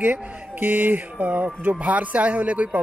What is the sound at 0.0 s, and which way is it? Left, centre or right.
Speech, right.